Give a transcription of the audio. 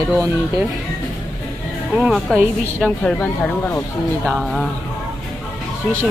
내려오는데, 아까 ABC랑 별반 다른 건 없습니다. 싱싱.